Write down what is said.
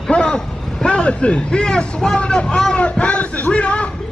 Her palaces. He has swallowed up all her palaces. Read on.